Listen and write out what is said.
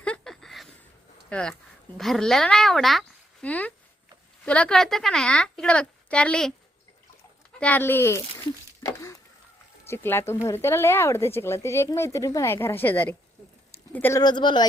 हे बघा, भरलेला नाही एवढा. हम्म? तुला कळतं का नाही? हा, इकडे बघ चार्ली, चार्ली. चिखलातून भरू त्याला लय आवडतं चिखला. त्याची एक मैत्रीण पण आहे घरा शेजारी, ती त्याला रोज बोलवायची.